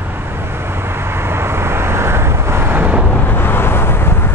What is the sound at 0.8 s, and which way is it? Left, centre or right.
Vehicle, right.